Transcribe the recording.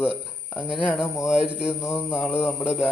അങ്ങനെയാണ് 3200 നാൾ നമ്മുടെ.